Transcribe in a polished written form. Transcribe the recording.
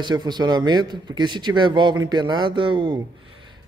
Ser o funcionamento, porque se tiver válvula empenada, o